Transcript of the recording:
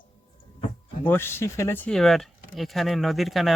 বড়শি ফেলেছি, এবার এখানে নদীর কানায়।